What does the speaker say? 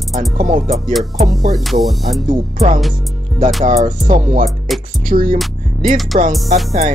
and come out of their comfort zone and do pranks that are somewhat extreme. These pranks at times